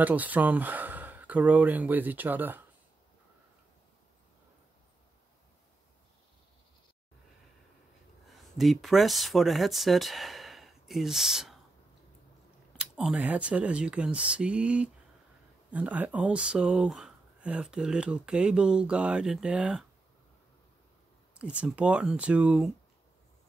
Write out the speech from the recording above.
Metals from corroding with each other. The press for the headset is on a headset, as you can see, and I also have the little cable guide in there. It's important to